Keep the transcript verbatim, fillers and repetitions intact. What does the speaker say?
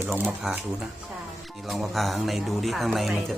ลองมาผ่าดูนะ ใช่ นี่ลองมาผ่าข้างในดูดิข้างในมันจะ